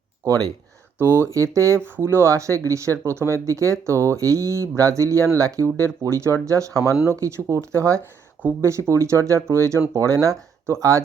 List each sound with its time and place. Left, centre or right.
0.9 s speech: right
1.3 s speech: right
2.0 s speech: right